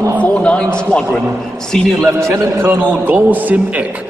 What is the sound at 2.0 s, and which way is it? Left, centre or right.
A man's voice, right.